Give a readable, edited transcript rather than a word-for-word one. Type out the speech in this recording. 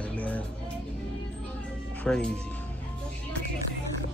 Man. Crazy.